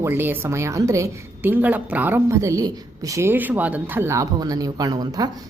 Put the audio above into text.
ಒಳ್ಳೆಯ ಸಮಯ ಅಂದರೆ ತಿಂಗಳ ಪ್ರಾರಂಭದಲ್ಲಿ ವಿಶೇಷವಾದಂಥ ಲಾಭವನ್ನು ನೀವು ಕಾಣುವಂಥ.